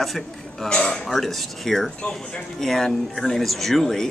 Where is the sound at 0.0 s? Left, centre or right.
Centre.